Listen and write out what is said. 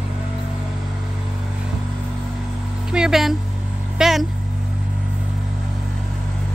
Come here, Ben. Ben.